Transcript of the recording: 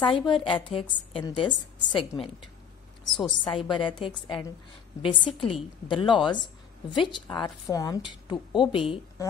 Cyberethics in this segment. So cyber ethics and basically the laws which are formed to obey